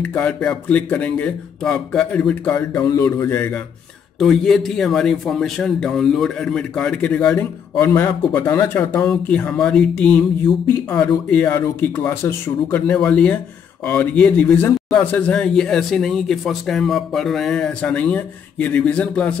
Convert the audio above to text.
Card पे आप click करेंगे तो आपका admit card download हो जाएगा। तो ये थी हमारी information download admit card के रिगार्डिंग। और मैं आपको बताना चाहता हूँ कि हमारी team UPRO ARO की क्लासेस शुरू करने वाली है और ये रिवीजन क्लासेस हैं। ये ऐसे नहीं कि फर्स्ट टाइम आप पढ़ रहे हैं, ऐसा नहीं है। ये रिवीजन क्लासेस।